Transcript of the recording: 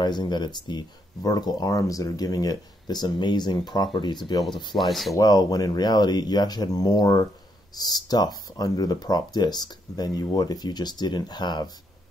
That it's the vertical arms that are giving it this amazing property to be able to fly so well, when in reality you actually had more stuff under the prop disc than you would if you just didn't have